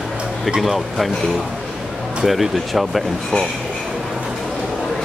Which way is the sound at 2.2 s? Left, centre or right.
Centre.